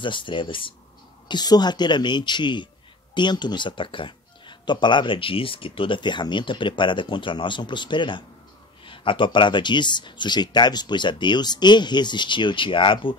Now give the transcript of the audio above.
Das trevas, que sorrateiramente tentam nos atacar. Tua palavra diz que toda ferramenta preparada contra nós não prosperará. A tua palavra diz: sujeitai-vos, pois, a Deus e resisti ao diabo,